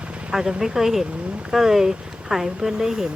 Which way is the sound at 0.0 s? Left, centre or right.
Right.